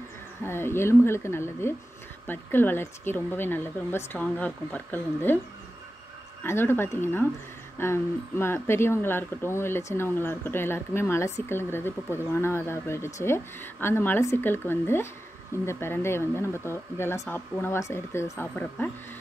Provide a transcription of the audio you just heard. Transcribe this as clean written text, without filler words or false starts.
எலும்புகளுக்கு நல்லது, பற்கள் வளர்ச்சிக்கு ரொம்பவே நல்லது, ரொம்ப ஸ்ட்ராங்காக இருக்கும் பற்கள் வந்து. அதோடு பார்த்திங்கன்னா பெரியவங்களாக இருக்கட்டும் இல்லை சின்னவங்களாக இருக்கட்டும் எல்லாருக்குமே மலச்சிக்கலுங்கிறது இப்போ பொதுவான இதாக போயிடுச்சு. அந்த மலச்சிக்கலுக்கு வந்து இந்த பிரண்டையை வந்து நம்ம இதெல்லாம் உணவாக எடுத்து சாப்பிட்றப்ப.